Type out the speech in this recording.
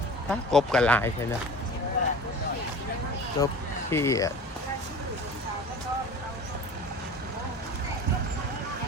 ถ้ากบก็หลายแท้นะ กบเขียด